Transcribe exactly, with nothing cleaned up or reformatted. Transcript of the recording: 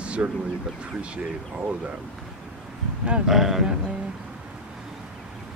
Certainly appreciate all of them. Oh, definitely.